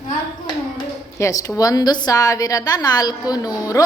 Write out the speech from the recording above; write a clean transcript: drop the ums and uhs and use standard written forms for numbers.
400. ಎಷ್ಟು? 1400.